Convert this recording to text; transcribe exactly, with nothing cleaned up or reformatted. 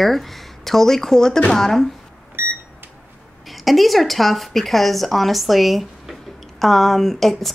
Totally cool at the bottom. And these are tough because honestly, um, it's